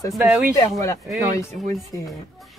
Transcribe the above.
Ça serait Bah oui. super, voilà. Oui, Non, oui, c'est.